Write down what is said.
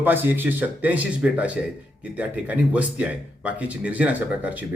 जवळपास 187च बेट असे आहेत की त्या ठिकाणी वस्ती आहे, बाकीची निर्जन अशा प्रकारची.